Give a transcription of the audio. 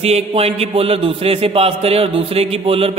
किसी एक पॉइंट की पोलर दूसरे से पास करें और दूसरे की पोलर।